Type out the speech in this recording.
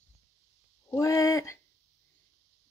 What?